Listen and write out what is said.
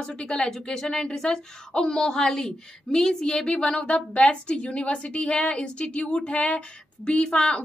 Pharmaceutical education and research और Mohali. Means ये भी one of the best university है, इंस्टीट्यूट है। बी।